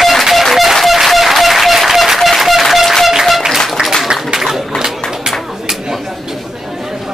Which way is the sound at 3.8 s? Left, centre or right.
Right.